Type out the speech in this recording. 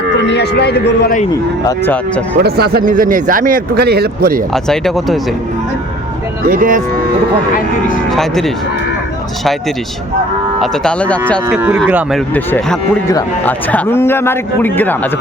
নিয়ে আসলো, এই তো গরু বানাইনি। আচ্ছা আচ্ছা। ওটা চাষা নিজে নিয়েছে, আমি একটু খালি হেল্প করি আর। আচ্ছা, এটা কত হয়েছে? এটা 37। আচ্ছা, 37। আচ্ছা, তাহলে যাচ্ছে আজকে কুড়িগ্রামের উদ্দেশ্যে। হ্যাঁ, কুড়িগ্রাম। আচ্ছা। মারি কুড়িগ্রাম। আচ্ছা।